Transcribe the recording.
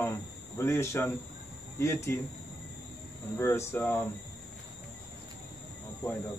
Revelation 18 and verse, I point out.